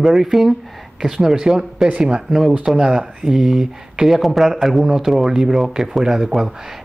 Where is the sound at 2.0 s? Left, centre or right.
Right.